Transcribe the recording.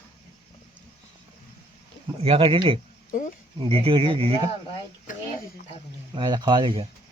ইয়াকে দিলি, দিদিকে দিলি, দিদিকে খাওয়া দিয়েছে।